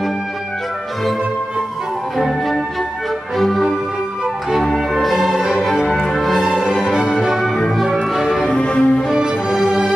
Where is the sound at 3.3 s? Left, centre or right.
Centre.